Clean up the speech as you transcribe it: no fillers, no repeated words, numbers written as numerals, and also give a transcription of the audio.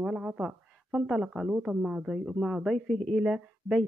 والعطاء. فانطلق لوطا مع ضيفه إلى بيت.